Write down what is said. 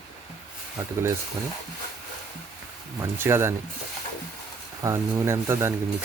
అటుకులు వేసుకొని మంచిగా దాన్ని ఆ నూనె అంతా దానికి మిక్స్.